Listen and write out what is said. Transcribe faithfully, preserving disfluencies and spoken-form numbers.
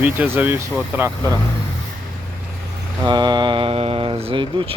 Вітя завів свого трактора. А, зайду.